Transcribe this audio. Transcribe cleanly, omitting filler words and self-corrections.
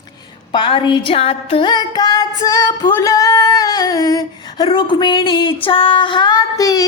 पारिजातकाच फुलं रुक्मिणीच्या हाती.